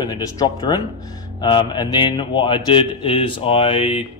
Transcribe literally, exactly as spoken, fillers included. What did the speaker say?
And then just dropped her in. Um, and then what I did is I